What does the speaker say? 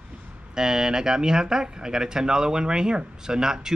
And I got me half back. I got a $10 win right here. So not too